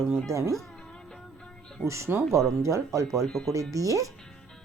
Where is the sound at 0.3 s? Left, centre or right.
Right.